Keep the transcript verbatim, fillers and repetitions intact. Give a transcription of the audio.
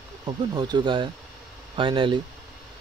Open हो चुका है फाइनली।